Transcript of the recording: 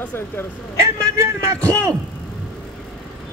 Emmanuel Macron.